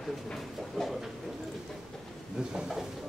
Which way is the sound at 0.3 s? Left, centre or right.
Centre.